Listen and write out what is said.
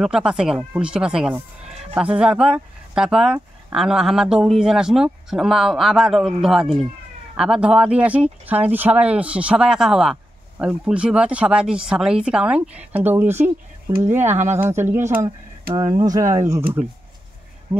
লোকটা পাশে গেল, পুলিশটা পাশে গেল। পাশে যাওয়ার পর তারপর আমার দৌড়িয়ে যেন আসনো, আবার ধোয়া দিলি, আবার ধোয়া দিয়ে আসি। সামনে দিয়ে সবাই সবাই একা হওয়া, ওই পুলিশের ভয়তে সবাই দিয়ে সাপ্লাই দিয়েছি, কারণ নাই দৌড়িয়েছি। পুলিশ দিয়ে আমার যখন চলে গেলে তখন নুসে ঢুকিল।